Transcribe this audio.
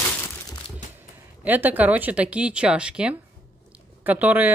Это, короче, такие чашки, которые